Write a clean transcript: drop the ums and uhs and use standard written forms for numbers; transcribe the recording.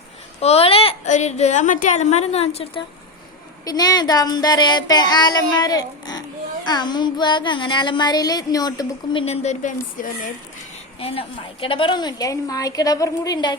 ഓളെ ഒരു ഇത് ആ മറ്റേ അലമാര കാണിച്ചെടുത്താ. പിന്നെ ഇതാ എന്താ പറയാ, അലമാര, ആ മുമ്പ് ഭാഗം അങ്ങനെ അലമാരയിൽ നോട്ട് ബുക്കും പിന്നെ എന്തോ ഒരു പെൻസിലും അല്ലേ. ഞാൻ മായ്ക്കടപ്പറൊന്നുമില്ല, അതിന് മായ്ക്കടപ്പുറം കൂടി ഉണ്ടാക്കി.